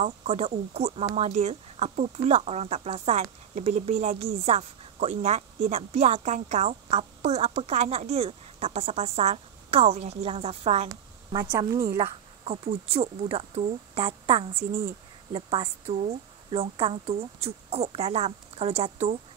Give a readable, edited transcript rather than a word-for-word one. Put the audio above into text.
Kau dah ugut mama dia, apa pula orang tak perasan. Lebih-lebih lagi Zaf, kau ingat dia nak biarkan kau apa-apakah anak dia? Tak pasal-pasal kau yang hilang Zafran. Macam ni lah, kau pujuk budak tu datang sini. Lepas tu, longkang tu cukup dalam. Kalau jatuh,